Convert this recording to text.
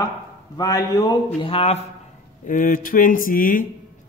Value, we have 20.